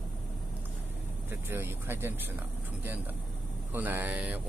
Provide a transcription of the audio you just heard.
这只有一块电池了，充电的。后来。